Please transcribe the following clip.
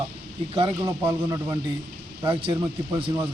ఈ కార్యక్రమంలో పాల్గొన్నటువంటి ప్యాక్ చైర్మన్ తిప్పల శ్రీనివాస్.